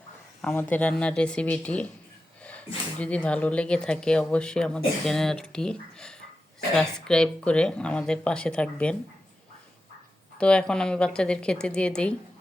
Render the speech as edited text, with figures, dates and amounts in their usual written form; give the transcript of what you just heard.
আমাদের রান্নার রেসিপিটি যদি ভালো লেগে থাকে অবশ্যই আমাদের চ্যানেলটি সাবস্ক্রাইব করে আমাদের পাশে থাকবেন। তো এখন আমি বাচ্চাদের খেতে দিয়ে দিই।